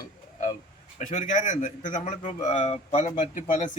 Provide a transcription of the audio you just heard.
പക്ഷെ ഒരു കാര്യം, ഇപ്പൊ നമ്മളിപ്പോ മറ്റ് പല.